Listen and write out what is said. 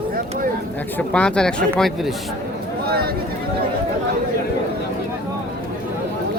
105 আর 135।